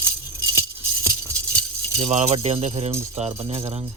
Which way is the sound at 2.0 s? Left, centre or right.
Centre.